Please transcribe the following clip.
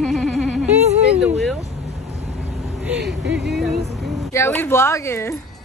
Spin the wheel. Yeah, we vlogging.